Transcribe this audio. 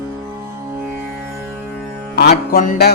ஆட்கொண்ட.